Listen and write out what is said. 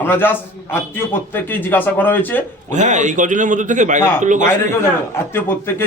আমরা জাস্ট আত্মীয় প্রত্যেককেই জিজ্ঞাসা করা হয়েছে। হ্যাঁ, এই কজনের মধ্যে থেকে বাইরের তো লোক বাইরে কেউ যাবে না। আত্মীয় প্রত্যেককে।